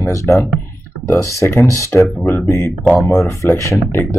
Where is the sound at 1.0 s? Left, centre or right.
Left.